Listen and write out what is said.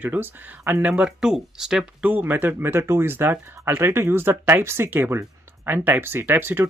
Introduce. And number two, step two, method two is that I'll try to use the Type C cable and Type C to